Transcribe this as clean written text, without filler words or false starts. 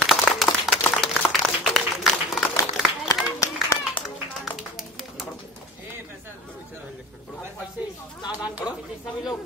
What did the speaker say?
सावधान सभी लोग।